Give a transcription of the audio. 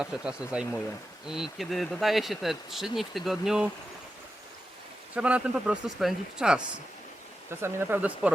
Zawsze czasu zajmuje. I kiedy dodaje się te 3 dni w tygodniu, trzeba na tym po prostu spędzić czas. Czasami naprawdę sporo.